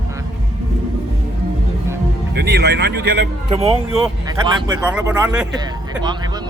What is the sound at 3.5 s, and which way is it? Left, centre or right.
Speech, centre.